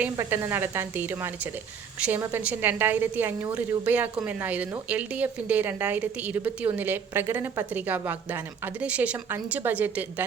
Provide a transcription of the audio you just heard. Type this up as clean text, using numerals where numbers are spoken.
പെട്ടെന്ന് നടത്താൻ തീരുമാനിച്ചത്. ക്ഷേമ പെൻഷൻ 2500 രൂപയാക്കുമെന്നായിരുന്നു LDFന്റെ 2021-ലെ പ്രകടന പത്രികാ വാഗ്ദാനം. അതിനുശേഷം 5 ബജറ്റ്.